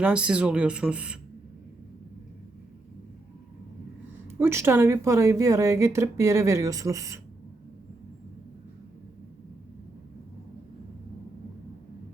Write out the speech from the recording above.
Siz oluyorsunuz. 3 tane bir parayı bir araya getirip bir yere veriyorsunuz.